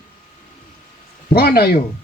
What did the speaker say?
Phone આવ્યો.